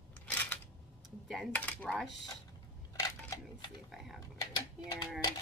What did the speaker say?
Dense brush. Let me see if I have one in here.